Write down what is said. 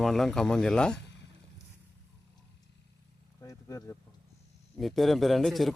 మండలం, ఖమ్మం జిల్లా. రైతు పేరు చెప్పండి. మీ పేరేం పేరండి?